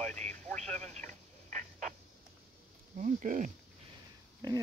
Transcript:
ID 470. Okay. And